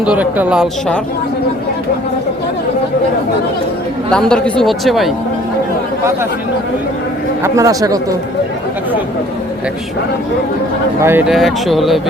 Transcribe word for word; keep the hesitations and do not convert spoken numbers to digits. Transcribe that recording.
সুন্দর একটা লাল সার। দাম দর কিছু হচ্ছে ভাই? আপনার আশা কত? একশো। ভাই, এটা একশো হলে।